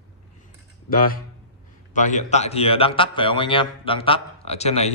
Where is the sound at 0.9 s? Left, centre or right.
Left.